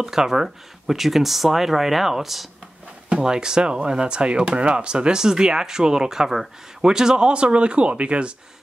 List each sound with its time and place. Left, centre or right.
0.0 s speech: centre
3.2 s speech: centre